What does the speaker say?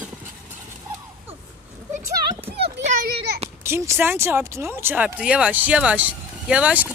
Çarpıyor bir yerlere. Kim sen çarptın, o mu çarptı? Yavaş yavaş. Yavaş.